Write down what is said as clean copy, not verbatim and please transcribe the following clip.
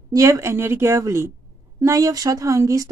և էներգիայով լի։ Նաև շատ հանգիստ։